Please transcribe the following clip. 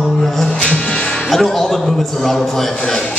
I know all the movements of Robert Plant for that.